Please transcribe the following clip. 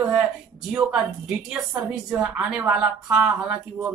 है जियो का DTH service जो है आने वाला था, हालांकि वो।